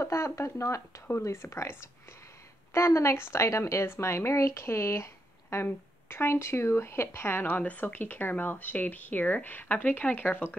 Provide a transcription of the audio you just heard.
That, but not totally surprised. Then the next item is my Mary Kay. I'm trying to hit pan on the Silky Caramel shade here. I have to be kind of careful because